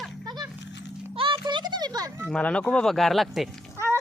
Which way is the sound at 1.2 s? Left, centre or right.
Right.